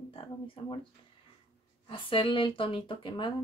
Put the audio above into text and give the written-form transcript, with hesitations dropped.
Mis amores. Hacerle el tonito quemado.